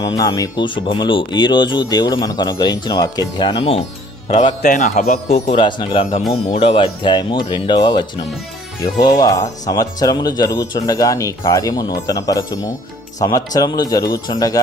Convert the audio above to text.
నామమున మీకు శుభములు. ఈరోజు దేవుడు మనకు అనుగ్రహించిన వాక్య ధ్యానము ప్రవక్త అయిన హబక్కూకు వ్రాసిన గ్రంథము 3వ అధ్యాయము 2వ వచనము. యెహోవా, సంవత్సరములు జరుగుచుండగా నీ కార్యము నూతనపరచుము, సంవత్సరములు జరుగుచుండగా.